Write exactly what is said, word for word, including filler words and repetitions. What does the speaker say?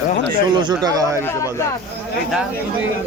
ষোলোশো টাকা হয়ে গেছে বাজার।